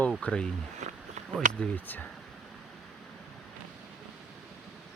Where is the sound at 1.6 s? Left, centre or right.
Left.